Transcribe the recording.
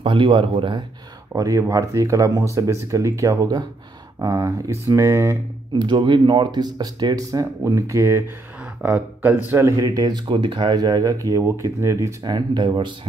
पहली बार हो रहा है। और ये भारतीय कला महोत्सव बेसिकली क्या होगा, इसमें जो भी north east states हैं उनके कल्चरल हेरिटेज को दिखाया जाएगा कि वो कितने rich and diverse हैं।